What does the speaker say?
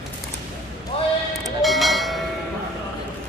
Poin.